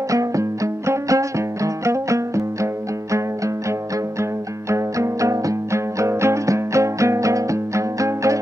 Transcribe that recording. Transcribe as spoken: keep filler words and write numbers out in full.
(no speech)